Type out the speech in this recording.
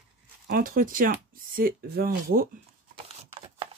Entretien, c'est 20 €.